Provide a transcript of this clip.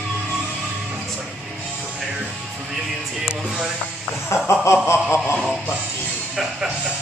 So I can be prepared for the Indians game on Friday. Oh, fuck you.